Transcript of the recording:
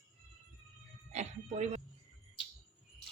এখন পরিমাণ।